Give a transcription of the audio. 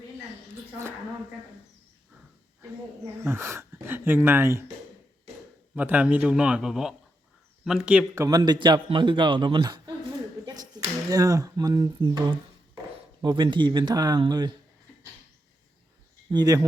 นั่นลูกสาวหลานนอนกับจมูกยัง ยังใน มาถ้ามีลูกน้อยบ่ มันเก็บกับมันได้จับมาคือเก่าเนาะมัน มันบ่จักสิ เออ มันบ่เป็นที่เป็นทางเลย มีแต่